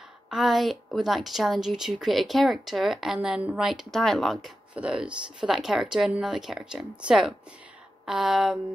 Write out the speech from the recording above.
I would like to challenge you to create a character and then write dialogue for that character and another character. So,